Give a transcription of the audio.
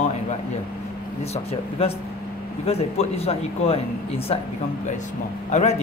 And right here, this structure, because they put this one equal and inside become very small. I write.